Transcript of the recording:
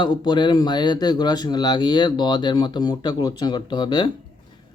উপরের মায়ের গোড়ার সঙ্গে লাগিয়ে দদের মতো মোটা করে উচ্চারণ করতে হবে।